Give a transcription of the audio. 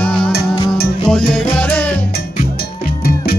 Cuando llegaré.